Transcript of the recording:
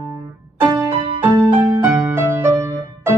(no speech)